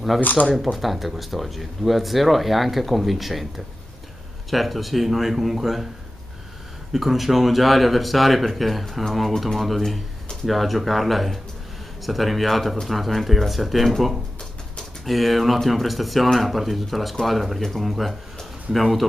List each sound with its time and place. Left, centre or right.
0.2 s speech: left
0.6 s speech: centre
6.9 s speech: centre
18.4 s a sound: centre